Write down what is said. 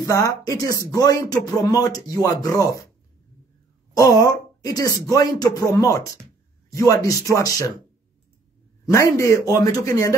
Either it is going to promote your growth or it is going to promote your destruction. Na ĩndĩ o mĩtũkĩ nĩenda.